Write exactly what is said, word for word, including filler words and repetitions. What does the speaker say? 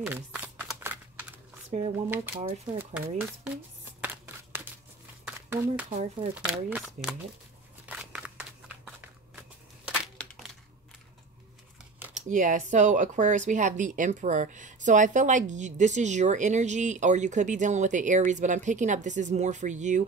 Spirit, one more card for Aquarius, please. One more card for Aquarius, Spirit. Yeah, so Aquarius, we have the Emperor. So I feel like you, this is your energy, or you could be dealing with the Aries, but I'm picking up this is more for you.